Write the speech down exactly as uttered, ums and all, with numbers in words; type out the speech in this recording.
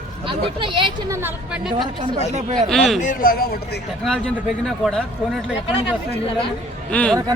అందుట్లో ఏ చిన్న నలకపడినా కనిపిస్తుంది. పన్నీర్ లాగా ఉంటుంది. టెక్నాలజీ ఇంత పెరిగినా కూడా కోనేట్లో ఎక్కడి నుంచి వస్తాయి నీళ్ళు? ఎవరు?